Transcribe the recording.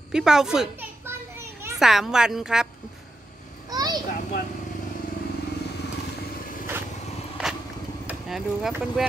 พี่เปาฝึก 3 วันครับ 3 วัน ดูครับเพื่อนๆ